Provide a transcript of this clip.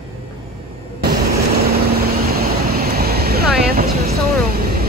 No i jesteśmy w Seulu.